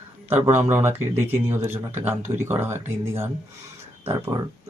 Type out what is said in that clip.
তারপর আমরা ওনাকে ডেকে নিয়ে ওদের জন্য একটা গান তৈরি করা হয়, একটা হিন্দি গান। তারপর।